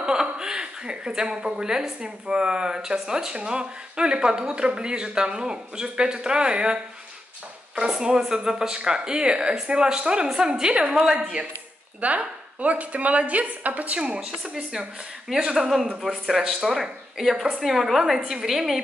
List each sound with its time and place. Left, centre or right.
0.0 s a woman's voice: centre
12.0 s a woman's voice: right
14.4 s a woman's voice: centre